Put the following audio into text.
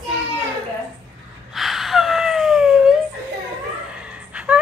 Hi.